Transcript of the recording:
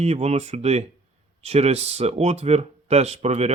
І воно сюди через отвір теж провіряє.